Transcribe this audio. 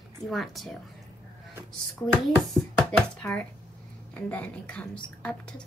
You want to squeeze this part and then it comes up to the